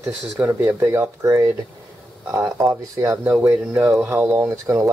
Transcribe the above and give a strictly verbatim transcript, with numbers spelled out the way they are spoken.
This is gonna be a big upgrade. Uh, obviously I have no way to know how long it's gonna last.